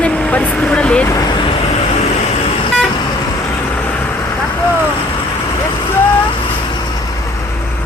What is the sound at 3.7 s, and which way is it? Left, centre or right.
Vehicle, left.